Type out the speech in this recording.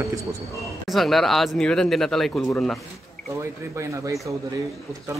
नक्कीच पोहोचवू. सांगणार, आज निवेदन देण्यात आलं आहे कुलगुरूंना. कवयित्री बहिणाबाई चौधरी उत्तर.